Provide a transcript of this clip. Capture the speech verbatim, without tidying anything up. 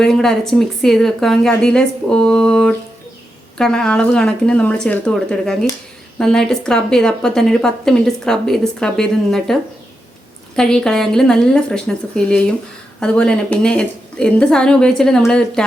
കൂടെ അരച്ച് മിക്സ് ചെയ്ത് വെക്കുകയാണെങ്കിൽ അതിലെ കണ അളവ് കണക്കിന് നമ്മൾ ചേർത്ത് കൊടുത്തെടുക്കാമെങ്കിൽ നന്നായിട്ട് സ്ക്രബ് ചെയ്ത് അപ്പം തന്നെ ഒരു പത്ത് മിനിറ്റ് സ്ക്രബ് ചെയ്ത് സ്ക്രബ് ചെയ്ത് നിന്നിട്ട് കഴുകി കളയാമെങ്കിൽ നല്ല ഫ്രഷ്നെസ് ഫീൽ ചെയ്യും. അതുപോലെ തന്നെ പിന്നെ എന്ത് സാധനം ഉപയോഗിച്ചാലും നമ്മൾ.